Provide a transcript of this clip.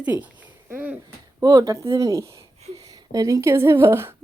ও ডাকতে যাবি নি? রিঙ্কে যাইব।